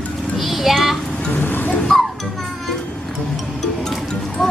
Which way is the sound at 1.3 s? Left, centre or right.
Left.